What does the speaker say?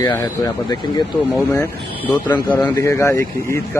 गया है। तो यहाँ पर देखेंगे तो मऊ में दो तरह का रंग दिखेगा, एक ईद का।